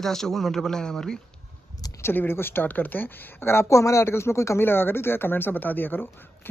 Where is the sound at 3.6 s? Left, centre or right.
Left.